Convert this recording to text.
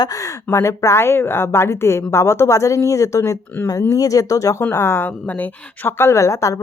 মানে প্রায় বাড়িতে বাবা তো বাজারে নিয়ে যেত, যখন মানে সকালবেলা, তারপর।